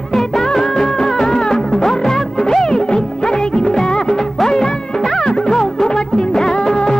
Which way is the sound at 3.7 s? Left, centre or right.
Centre.